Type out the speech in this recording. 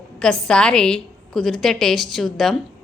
ఒక్కసారి కుదిరితే టేస్ట్ చూద్దాం.